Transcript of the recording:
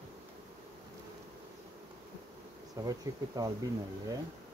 Să văd și câtă albină e.